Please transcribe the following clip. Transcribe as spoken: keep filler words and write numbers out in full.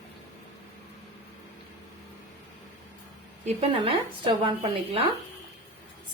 இப்போ நம்ம stove on பண்ணிக்கலாம்.